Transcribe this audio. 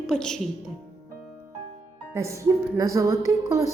Відпочити. Та сів на золотий колосок.